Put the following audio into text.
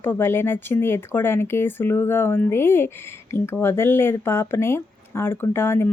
భలే నచ్చింది, ఎత్తుకోవడానికి సులువుగా ఉంది. ఇంక వదలలేదు పాపని, ఆడుకుంటా ఉంది.